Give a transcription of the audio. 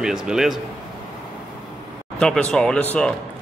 Mesmo, beleza? Então, pessoal, olha só.